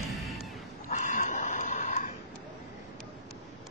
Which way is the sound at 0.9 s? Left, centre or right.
Left.